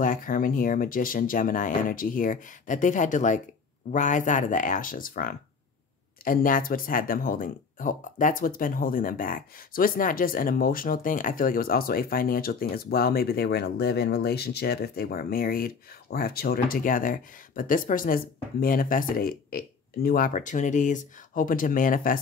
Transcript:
Black Herman here, Magician, Gemini energy here, that they've had to like rise out of the ashes from. And that's what's had them holding, that's what's been holding them back. So it's not just an emotional thing. I feel like it was also a financial thing as well. Maybe they were in a live-in relationship if they weren't married or have children together. But this person has manifested a new opportunities, hoping to manifest.